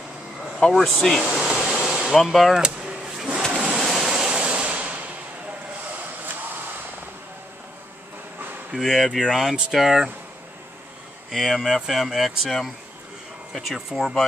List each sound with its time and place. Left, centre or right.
0.7 s speech: centre
1.4 s a sound: centre
2.0 s speech: centre
2.5 s a sound: centre
3.5 s waves: centre
4.3 s a sound: right
8.7 s speech: centre
9.5 s speech: centre
11.2 s speech: centre